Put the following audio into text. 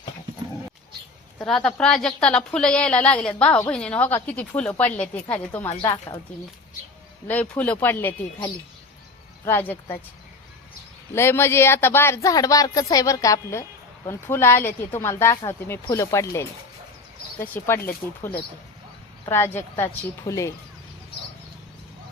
तर आता प्राजक्ताला फुलं यायला लागल्यात भावा बहिणीनं. हो का, किती फुलं पडले ते खाली, तुम्हाला दाखवते मी. लय फुलं पडले ती खाली प्राजक्ताची लय. म्हणजे आता बाहेर झाड बारकच आहे बरं का आपलं, पण फुलं आले ती तुम्हाला दाखवते मी. फुलं पडलेली कशी पडले ती फुलं, ती प्राजक्ताची फुले.